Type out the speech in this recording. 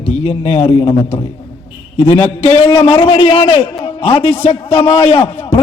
DNA അറിയണമത്രേ. ഇതിനൊക്കെയുള്ള മറുപടിയാണ് അതിശക്തമായ.